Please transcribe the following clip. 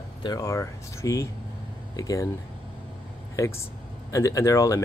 There are three, again, hex, and they're all